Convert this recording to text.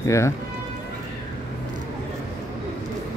Ya.